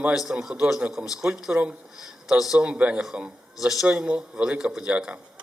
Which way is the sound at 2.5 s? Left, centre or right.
Centre.